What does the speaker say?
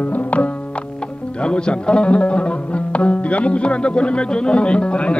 Dabo Sanga. Digamu kusuranta koni me jonundi.